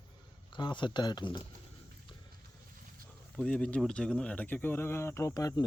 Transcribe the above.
കാ സെറ്റായിട്ടുണ്ട്. പുതിയ പിഞ്ച് പിടിച്ചേക്കുന്നു. ഇടയ്ക്കൊക്കെ ഓരോ ഡ്രോപ്പായിട്ടുണ്ട്.